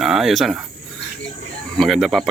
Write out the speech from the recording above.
Ayos ano. Maganda pa.